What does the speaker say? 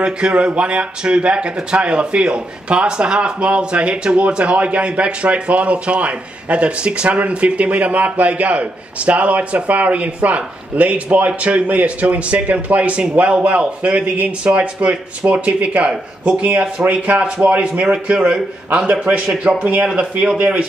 Mirakuru, one out, two back at the tail of field. Past the half mile, they head towards the high game back straight final time. At the 650 metre mark they go. Starlight Safari in front, leads by 2 metres to in second placing Well Well. Third the inside Sportifico. Hooking out three carts wide is Mirakuru. Under pressure, dropping out of the field there is